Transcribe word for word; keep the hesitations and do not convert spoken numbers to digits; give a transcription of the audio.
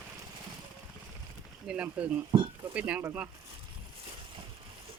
นี่น้ำผึ้งก็เป็นหยังแบบเนาะ